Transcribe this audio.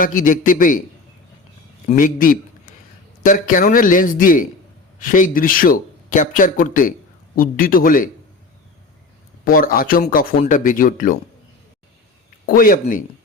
কি দেখতে পেয়ে মেঘদীপ তার ক্যাননের লেন্স দিয়ে সেই দৃশ্য ক্যাপচার করতে উদ্যত হলে পর আচমকা ফোনটা বেজে উঠল। কই আপনি?